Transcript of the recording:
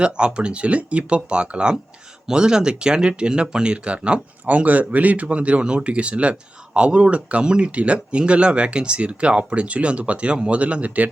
அப்படின்னு சொல்லி இப்போ பார்க்கலாம். முதல்ல அந்த கேண்டிடேட் என்ன பண்ணியிருக்காருன்னா, அவங்க வெளியிட்டிருப்பாங்க தெரியும் நோட்டிஃபிகேஷனில், அவரோட கம்யூனிட்டியில் எங்கெல்லாம் வேகன்சி இருக்குது அப்படின்னு சொல்லி வந்து பார்த்தீங்கன்னா முதல்ல அந்த டேட்டா.